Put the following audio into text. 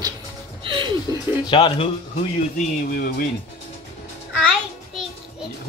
Sean, who you think will win? I think it's